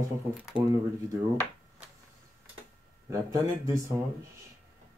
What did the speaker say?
On se retrouve pour une nouvelle vidéo. La planète des singes.